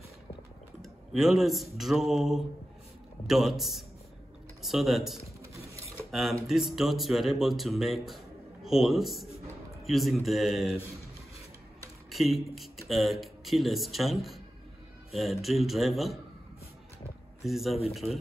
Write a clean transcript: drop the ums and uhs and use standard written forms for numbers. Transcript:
We always draw dots so that these dots you are able to make holes using the keyless chunk drill driver. This is how we draw.